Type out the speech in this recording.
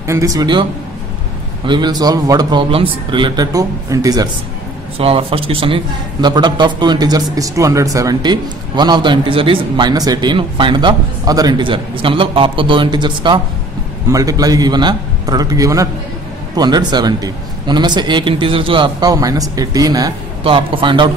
In this video we will solve word problems related to integers. So our first question is, the product of two integers is 270. One of the integer is minus 18. Find the other integer. इसका मतलब आपको दो integers का multiply given है, product given है 270, उनमें से एक इंटीजर जो है आपका वो -18 है, तो आपको फाइंड आउट।